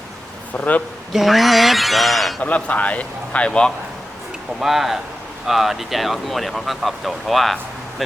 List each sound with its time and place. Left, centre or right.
0.5 s a man's voice: left
1.1 s speech: centre
2.4 s a man's voice: left
4.6 s speech: centre